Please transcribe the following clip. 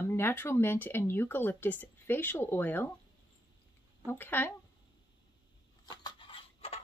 Natural mint and eucalyptus facial oil. Okay.